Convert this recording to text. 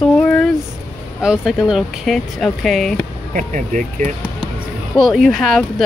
Oh, it's like a little kit. Okay. Dig kit. Well, you have the